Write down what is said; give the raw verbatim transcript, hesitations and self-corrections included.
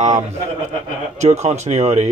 Um, do a continuity.